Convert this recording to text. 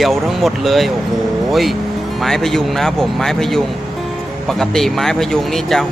ยวทั้งหมดเลยโอ้โห ไม้พยุงนะครับผมไม้พยุง ปกติไม้พยุงนี่จะ